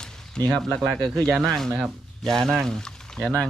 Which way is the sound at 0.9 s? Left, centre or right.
Centre.